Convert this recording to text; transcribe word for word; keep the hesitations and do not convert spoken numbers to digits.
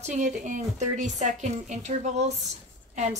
It in thirty second intervals and